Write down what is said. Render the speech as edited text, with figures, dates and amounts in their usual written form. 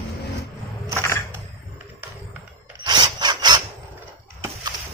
(no speech)